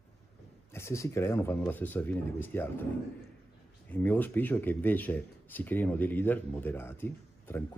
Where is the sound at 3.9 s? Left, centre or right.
Centre.